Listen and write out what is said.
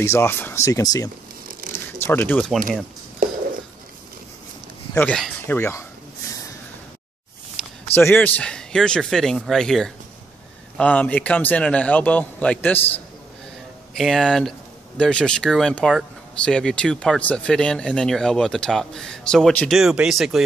These off so you can see them. It's hard to do with one hand. Okay, here we go. So here's your fitting right here. It comes in at an elbow like this, and there's your screw in part. So you have your two parts that fit in and then your elbow at the top. So what you do basically